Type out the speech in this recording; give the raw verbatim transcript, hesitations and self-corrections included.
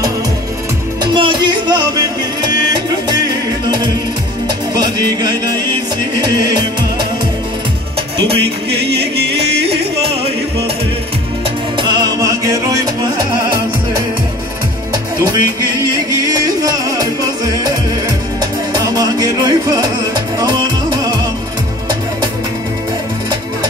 Magida. Bari gaina isima Tumenge yegilay baze Amage roy pase Tumenge yegilay baze Amage roy pase. Aman aman.